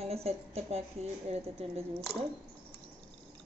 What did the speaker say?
നല്ല സെറ്റപ്പാക്കി എടുത്തിട്ടുണ്ട് ജ്യൂസ്.